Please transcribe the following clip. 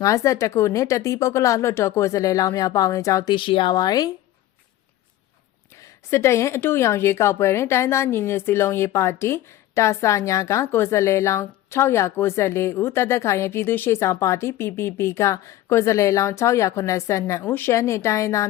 51ခုနှင့်တတိပုဂ္ဂလလွှတ်တော်ကိုယ်စားလှယ်လောင်းများပါဝင်ကြောင်းသိရှိရပါတယ်။စစ်တပ်ရဲ့အတုအယောင်ရွေးကောက်ပွဲတွင်တိုင်းသားညီညွတ်စည်းလုံးရေးပါတီတာဆာညာကကိုယ်စားလှယ်လောင်း694ဦး၊တသက်ခါရင်ပြည်သူ့ရှေ့ဆောင်ပါတီ PPP ကကိုယ်စားလှယ်လောင်း672ဦး၊ရှမ်းနှင့်တိုင်းရင်းသား